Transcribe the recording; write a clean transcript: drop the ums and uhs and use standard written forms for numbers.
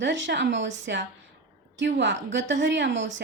दर्श अमावस्या किंवा गतहरी अमावस्या.